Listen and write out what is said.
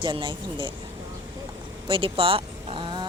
Dyan ay hindi. Pwede pa? Ah.